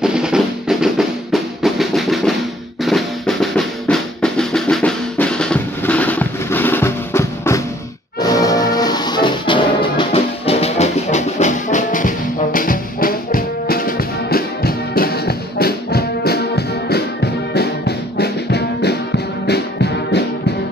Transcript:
(no speech)